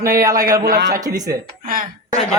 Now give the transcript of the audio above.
আপনার এই এলাকার বলার সাক্ষী দিছে? হ্যাঁ।